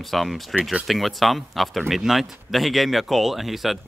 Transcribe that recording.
Some street drifting with Sam after midnight. Then he gave me a call and he said,